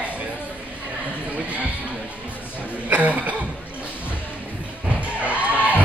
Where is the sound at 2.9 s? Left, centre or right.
Right.